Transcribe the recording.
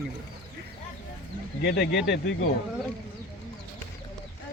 গেটে গেটে তুই গো।